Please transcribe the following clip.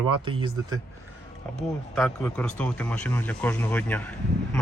Їздити, або так використовувати машину для кожного дня.